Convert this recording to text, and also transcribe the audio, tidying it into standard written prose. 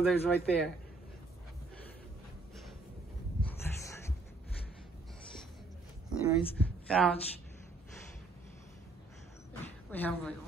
There's right there. Anyways, couch. We have like